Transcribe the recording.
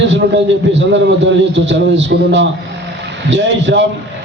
ఉంటాయని చెప్పి సందర్భంగా తెలియజేస్తూ సెలవు తీసుకుంటున్నా. జై శ్యామ్.